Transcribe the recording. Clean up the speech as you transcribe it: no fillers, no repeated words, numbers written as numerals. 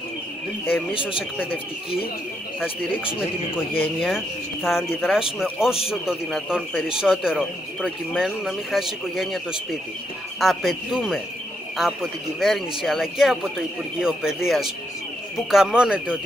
Εμείς ως εκπαιδευτικοί θα στηρίξουμε την οικογένεια, θα αντιδράσουμε όσο το δυνατόν περισσότερο προκειμένου να μην χάσει η οικογένεια το σπίτι. Απαιτούμε από την κυβέρνηση αλλά και από το Υπουργείο Παιδείας, που καμώνεται ότι